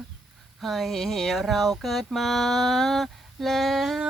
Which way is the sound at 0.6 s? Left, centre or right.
Centre.